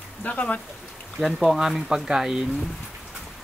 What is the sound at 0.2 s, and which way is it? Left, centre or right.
Speech, left.